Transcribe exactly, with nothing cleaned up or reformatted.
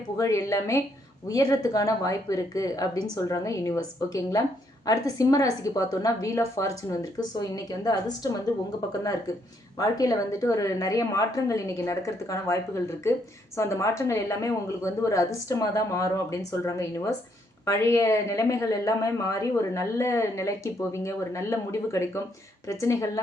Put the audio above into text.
புகழ் எல்லாமே உயர்றதுக்கான வாய்ப்பு இருக்குது அப்படின்னு சொல்கிறாங்க யூனிவர்ஸ். ஓகேங்களா? அடுத்து சிம்ம ராசிக்கு பார்த்தோம்னா wheel of fortune வந்திருக்கு. ஸோ இன்றைக்கி வந்து அதிர்ஷ்டம் வந்து உங்கள் பக்கம் தான் இருக்குது. வாழ்க்கையில் வந்துட்டு ஒரு நிறைய மாற்றங்கள் இன்றைக்கி நடக்கிறதுக்கான வாய்ப்புகள் இருக்குது. ஸோ அந்த மாற்றங்கள் எல்லாமே உங்களுக்கு வந்து ஒரு அதிர்ஷ்டமாக தான் மாறும் அப்படின்னு சொல்கிறாங்க யூனிவர்ஸ். பழைய நிலைமைகள் எல்லாமே மாறி ஒரு நல்ல நிலைக்கு போவீங்க, ஒரு நல்ல முடிவு கிடைக்கும், பிரச்சனைகள்லாம்.